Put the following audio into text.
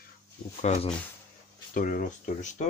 Указан то ли рост, то ли что.